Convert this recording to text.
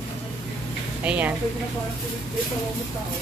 Ayan.